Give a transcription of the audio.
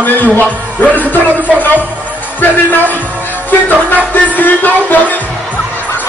You are ready to turn up the phone now? Ready now? We turn up this thing now, baby.